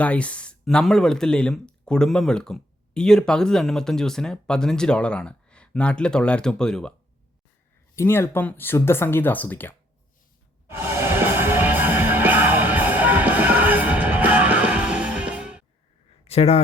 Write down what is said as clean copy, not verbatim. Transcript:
Guys, നമ്മൾ വെളുത്തില്ലേലും കുടുംബം വെളുക്കും. ഈ ഒരു പകുതി തണ്ണിമത്തൻ ജ്യൂസിന് $15 നാട്ടിലെ 930 രൂപ. ഇനി അല്പം ശുദ്ധ സംഗീതം ആസ്വദിക്കാം. ചേട്ടാ.